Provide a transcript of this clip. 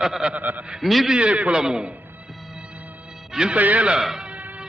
నీది ఏ కులము? ఇంత ఏల?